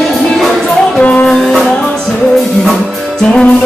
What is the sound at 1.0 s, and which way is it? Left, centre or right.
Music, left.